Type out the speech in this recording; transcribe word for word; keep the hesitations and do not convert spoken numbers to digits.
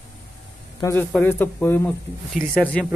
Entonces para esto podemos utilizar siempre.